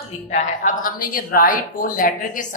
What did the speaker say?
लिखता है। अब हमने ये राइट को लेटर के।